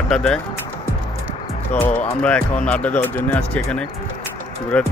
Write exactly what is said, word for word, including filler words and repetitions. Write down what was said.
আড্ডা দেয়। তো আমরা এখন আড্ডা দেওয়ার জন্য আসছি এখানে ঘোরা।